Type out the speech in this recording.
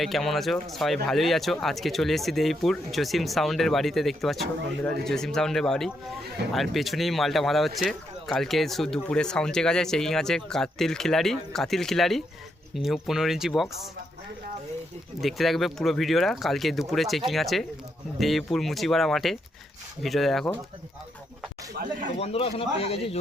কেমন আছো সবাই? ভালোই আছো। আজকে চলে এসেছি দেবীপুর জসিম সাউন্ডের বাড়িতে। দেখতে পাচ্ছ বন্ধুরা, জসিম সাউন্ডের বাড়ি, আর পেছনেই মালটা বাঁধা হচ্ছে। কালকে দুপুরে সাউন্ড চেক আছে, চেকিং আছে। কাতিল খিলাড়ি নিউ 15 ইঞ্চি বক্স। দেখতে থাকবে পুরো ভিডিওটা। কালকে দুপুরে চেকিং আছে দেবীপুর মুচিপাড়া মাঠে। ভিডিওটা দেখো। তো বন্ধুরা, এখানে পেয়ে গেছি।